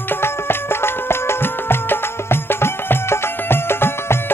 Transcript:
(no speech)